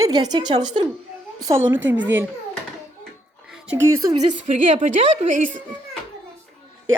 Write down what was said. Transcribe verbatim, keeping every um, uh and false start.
Gerçek çalıştır, salonu temizleyelim. Çünkü Yusuf bize süpürge yapacak ve Yusuf... E,